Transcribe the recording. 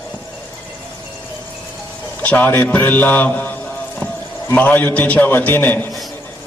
4 एप्रिलला महायुतीच्या वतीने.